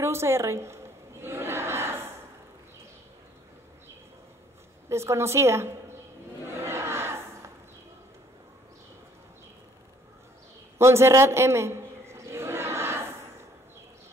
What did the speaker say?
Cruz R. Desconocida. Montserrat M.